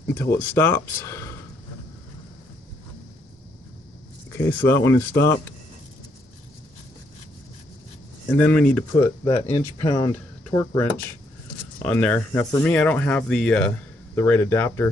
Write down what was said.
Until it stops. Okay, so that one is stopped. And then we need to put that inch-pound torque wrench on there. Now for me, I don't have the right adapter.